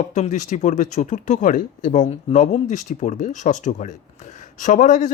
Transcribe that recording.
সপ্তম দৃষ্টি পড়বে চতুর্থ ঘরে এবং নবম দৃষ্টি পড়বে ষষ্ঠ ঘরে। সবার আগে।